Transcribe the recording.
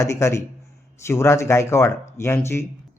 अधिकारी शिवराज गायकवाड यांची.